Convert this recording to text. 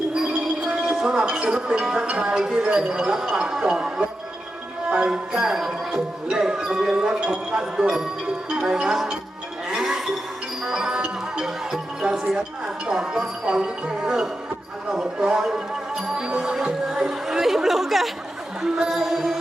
สำหรับศิลปินท่านใดที่ได้รับบัตรจอดรถ ไปแจ้งเลขทะเบียนรถของท่านด้วยไม่งั้น จะเสียค่าจอดรถก่อนลิเกเลิกคันละ600 รีบลุกอะ ไม่